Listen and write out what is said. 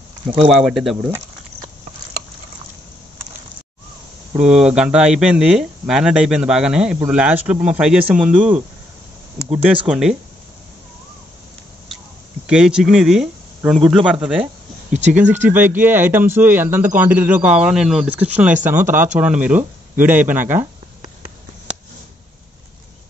ముక్కకు బాగా పట్టిద్ది. అప్పుడు ఇప్పుడు గంట అయిపోయింది, మ్యారినేట్ అయిపోయింది బాగానే. ఇప్పుడు లాస్ట్లో ఇప్పుడు మనం ఫ్రై చేసే ముందు గుడ్డు వేసుకోండి. కేజీ చికెన్ ఇది, 2 గుడ్లు పడుతుంది. ఈ చికెన్ 65కి ఐటమ్స్ ఎంతెంత క్వాంటిటీలో కావాలో నేను డిస్క్రిప్షన్లో ఇస్తాను, తర్వాత చూడండి మీరు వీడియో అయిపోయినాక.